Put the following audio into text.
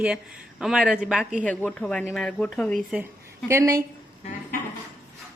છે. અમારે હજી બાકી છે ગોઠવવાની, મારે ગોઠવવી છે કે નહીં?